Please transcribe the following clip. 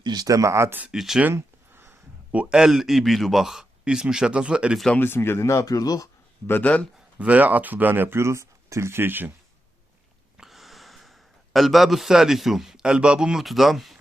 İctemaat için. O el ibilu bak. İsm-i işaretten sonra eliflamlı isim geldi. Ne yapıyorduk? Bedel veya atfu beyan yapıyoruz tilke için. El babu thalithu. El babu mübteda.